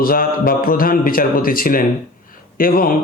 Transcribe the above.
বা প্রধান বিচারপতি ছিলেন এবং।